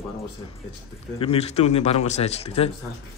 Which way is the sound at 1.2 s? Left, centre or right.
Left.